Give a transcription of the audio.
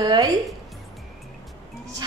ย